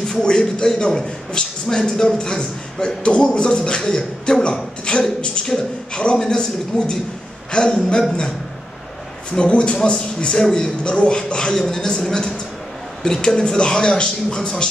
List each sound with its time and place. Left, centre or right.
0.1 s a man's voice: centre
9.3 s a man's voice: left